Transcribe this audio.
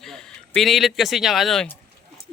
Pinilit kasi niyang ano eh.